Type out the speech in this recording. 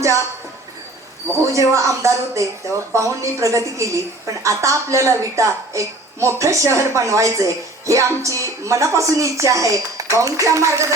भाऊ जेव्हा आमदार होते तेव्हा भाऊंनी प्रगती केली, पण आता आपल्याला विटा एक मोठं शहर बनवायचंय, ही आमची मनापासून इच्छा आहे. भाऊंच्या मार्गदर्शन.